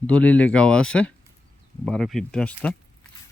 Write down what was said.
দলিলে গাওয়া আছে, 12 ফিট রাস্তা।